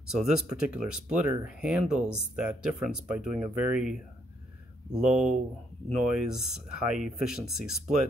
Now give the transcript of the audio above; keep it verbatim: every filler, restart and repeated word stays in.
So this particular splitter handles that difference by doing a very low noise, high efficiency split.